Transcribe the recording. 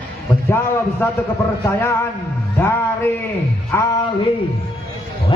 Menjawab satu kepercayaan dari Ali.